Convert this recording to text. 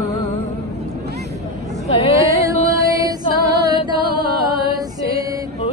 खैमा सादा से।